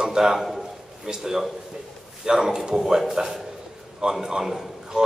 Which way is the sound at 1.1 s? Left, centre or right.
Centre.